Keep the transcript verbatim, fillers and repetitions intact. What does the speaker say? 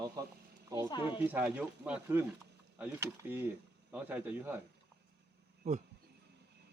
น้องเขาโตขึ้นพี่ชายอายุมากขึ้น อายุสิบปี น้องชายจะอายุเท่าไหร่ อุ้ย